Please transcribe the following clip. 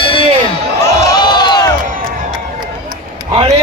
आणि.